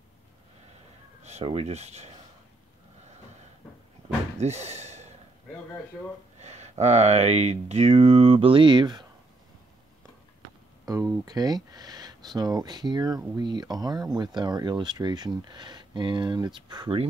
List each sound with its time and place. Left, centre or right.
1.2 s speech: right
4.4 s speech: right
6.4 s speech: right
10.9 s speech: centre